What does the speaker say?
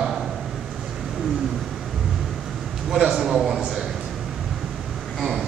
What else do I want to say?